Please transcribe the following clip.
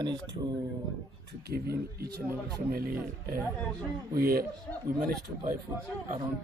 Managed to give in each and every family. We managed to buy food around.